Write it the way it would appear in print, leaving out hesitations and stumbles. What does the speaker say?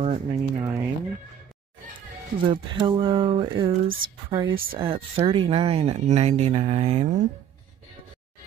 $99. The pillow is priced at $39.99.